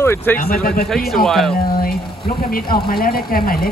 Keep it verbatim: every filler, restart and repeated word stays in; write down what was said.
It takes it takes a while. ເລີຍລູກທຳອິດອອກມາແລ້ວໄດ້ແກ່ໝາຍເລກ.